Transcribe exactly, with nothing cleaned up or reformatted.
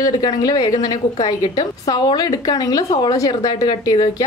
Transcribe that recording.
ചെയ്തെടുക്കുകയാണെങ്കിൽ വേഗം തന്നെ കുക്കായി കിട്ടും. സവോള എടുക്കുകയാണെങ്കിൽ സവോള ചെറുതായിട്ട് കട്ട് ചെയ്ത് വെക്കുക.